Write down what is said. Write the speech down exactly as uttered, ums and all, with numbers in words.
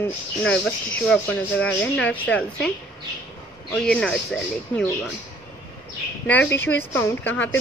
Nervous tissue आपको नजर आ गया, नर्व सेल्स हैं और ये नर्व सेल एक neuron. Nerve tissue is found कहाँ पे?